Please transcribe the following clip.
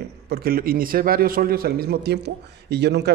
Porque inicié varios óleos al mismo tiempo y yo nunca